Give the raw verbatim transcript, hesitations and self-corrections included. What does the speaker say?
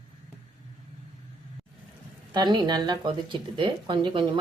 தண்ணி நல்லா கொதிச்சிட்டுது. கொஞ்சம் கொஞ்சமாக.